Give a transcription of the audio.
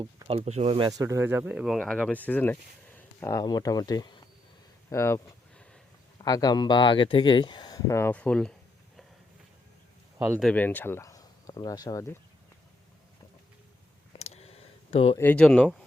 অল্প সময় ম্যাচুরড হয়ে যাবে এবং আগামী সিজনে মোটামুটি আগাম বা আগে থেকেই ফুল ফল দেবে ইনশাল্লাহ, আমরা আশাবাদী। তো এই জন্য।